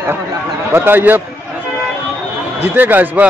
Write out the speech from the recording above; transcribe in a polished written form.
बताइए, जीतेगा इस बार?